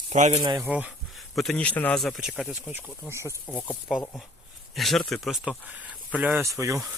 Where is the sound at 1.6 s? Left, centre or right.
Left.